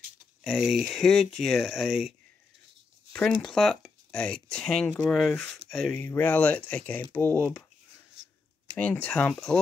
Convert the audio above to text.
A Herdier, a Prinplup, a Tangrowth, a Rowlet, aka Borb, Phantump, a